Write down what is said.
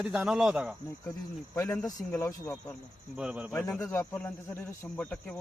कधी जाणवला होता का? नाही, कधीच नाही. पहिल्यांदाच सिंगल औषध वापरलं. बरं बरं बरं पहिल्यांदाच वापरलं आणि त्याचा रिझल्ट 100%.